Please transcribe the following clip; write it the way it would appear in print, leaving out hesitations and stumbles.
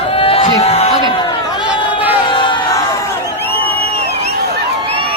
Cek. Oke.